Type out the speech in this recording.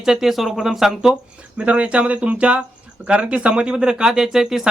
ते सर्वप्रथम सांगतो मित्रांनो. याच्यामध्ये तुमच्या, कारण की संमतीपत्र का द्यायचं आहे ते.